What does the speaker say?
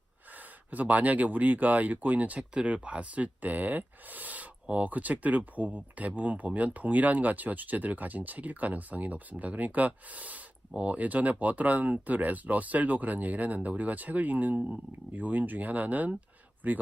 그래서 만약에 우리가 읽고 있는 책들을 봤을 때 그 책들을 대부분 보면 동일한 가치와 주제들을 가진 책일 가능성이 높습니다. 그러니까 예전에 버트란드 러셀도 그런 얘기를 했는데 우리가 책을 읽는 요인 중에 하나는 우리가